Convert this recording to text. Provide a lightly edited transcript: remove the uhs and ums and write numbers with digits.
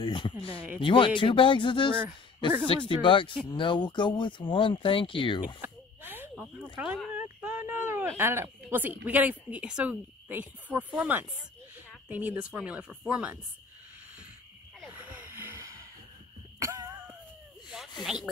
And it's big You want 2 bags of this? It's 60 bucks. No, we'll go with one, thank you. Well, we're probably gonna have to buy another one. I don't know. We'll see. We gotta, so they, for 4 months, they need this formula for 4 months. Night.